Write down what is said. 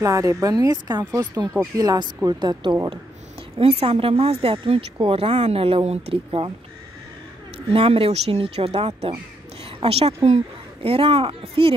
Bănuiesc că am fost un copil ascultător, însă am rămas de atunci cu o rană lăuntrică. N-am reușit niciodată. Așa cum era fire.